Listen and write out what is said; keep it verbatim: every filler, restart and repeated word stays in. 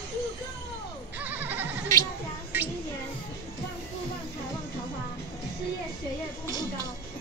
Go！祝大家新一年旺富旺财旺桃花，事业学业步步高。